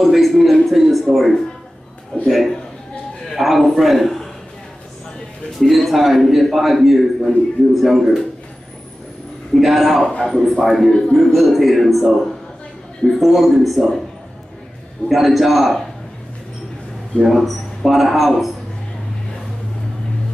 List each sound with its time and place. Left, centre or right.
0.0 s a man's voice: centre
5.6 s a man's voice: centre
9.5 s a man's voice: centre
10.0 s a man's voice: centre
10.9 s a man's voice: left
11.3 s a man's voice: centre
13.2 s a man's voice: centre
15.0 s a man's voice: centre
17.3 s a man's voice: centre